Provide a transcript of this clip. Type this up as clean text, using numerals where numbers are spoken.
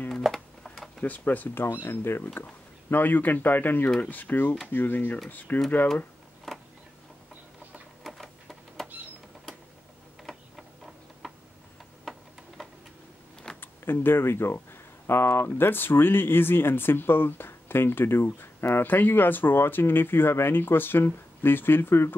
And just press it down, and there we go. Now you can tighten your screw using your screwdriver. And there we go. That's really easy and simple thing to do. Thank you guys for watching, and if you have any question, please feel free to